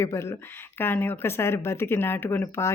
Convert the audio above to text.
క్రీపర్లు. కానీ ఒక్కసారి బతికి నాటుకొని.